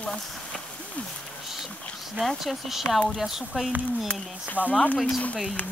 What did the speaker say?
Svečias iš šiaurės su kailinėliais, va lapai su kailinėliais.